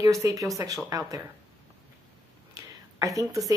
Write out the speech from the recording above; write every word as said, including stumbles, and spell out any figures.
You're sapiosexual out there. I think the